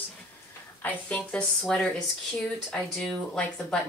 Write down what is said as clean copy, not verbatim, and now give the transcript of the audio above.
I think this sweater is cute. I do like the button.